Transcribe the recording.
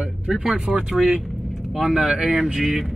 3.43 on the AMG.